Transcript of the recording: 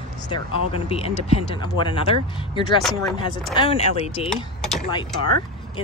So they're all going to be independent of one another. Your dressing room has its own LED light bar.